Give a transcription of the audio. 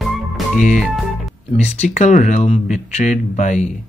A mystical realm betrayed by